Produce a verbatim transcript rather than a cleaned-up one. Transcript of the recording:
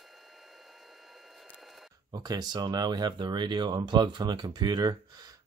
Okay, so now we have the radio unplugged from the computer.